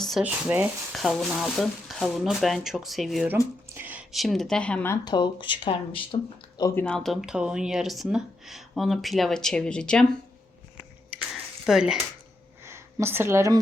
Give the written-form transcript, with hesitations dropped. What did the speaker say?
Mısır ve kavun aldım. Kavunu ben çok seviyorum. Şimdi de hemen tavuk çıkarmıştım. O gün aldığım tavuğun yarısını onu pilava çevireceğim. Böyle. Mısırlarım.